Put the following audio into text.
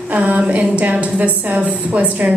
And down to the southwestern.